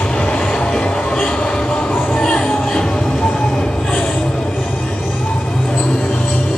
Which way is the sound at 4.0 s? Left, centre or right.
Left.